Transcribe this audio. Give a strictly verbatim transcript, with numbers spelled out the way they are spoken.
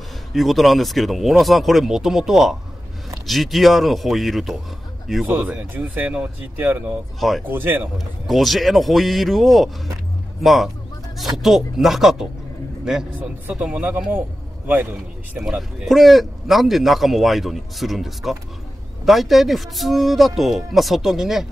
いうことなんですけれども、オーナーさん、これもともとはジーティーアールのホイールということで。そうですね、純正のジーティーアールのごジェーの方ですね。ごジェーのホイールを、まあ、外、中と。ね。そ外も中もワイドにしてもらって。これ、なんで中もワイドにするんですか？大体ね、普通だと、まあ、外にね、